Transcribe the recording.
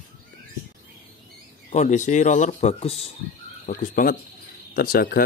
Kondisi roller bagus, bagus banget, terjaga.